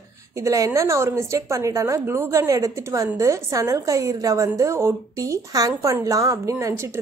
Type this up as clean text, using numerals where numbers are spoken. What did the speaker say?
இதில் என்ன நான் ஒரு மிஸ்டேக் பண்ணிட்டேன்னா, க்ளூகன் எடுத்துகிட்டு வந்து சணல் கயிறில் வந்து ஒட்டி ஹேங் பண்ணலாம் அப்படின்னு நினச்சிட்டு.